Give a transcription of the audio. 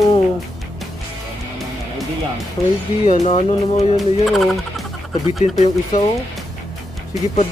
Oh. Hindi yan. Ay, di yan. Ano naman yan, yan oh. Sabitin pa yung isa oh. Sige pa.